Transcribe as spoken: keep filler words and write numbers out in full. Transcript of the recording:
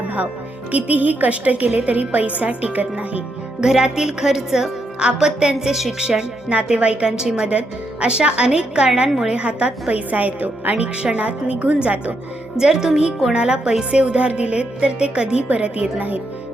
भाव. कितीही कष्ट केले तरी पैसा टिकत नाही. घरातील खर्च, अपत्यांचे शिक्षण, नातेवाईकांची मदत अशा अनेक कारणांमुळे हातात पैसा येतो आणि क्षणात निघून जातो. जर तुम्ही कोणाला पैसे उधार दिलेत तर ते कधी परत येत नाहीत.